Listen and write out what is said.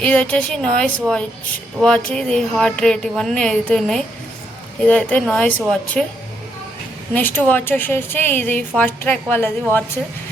ఇది వచ్చేసి noise watch. ఇది హార్ట్ రేట్ ఇవన్నీ అవుతున్నాయి. ఇదైతే noise watch. Next watch వచ్చేసి ఇది ఫాస్ట్ ట్రాక్ వాళ్ళది వాచ్.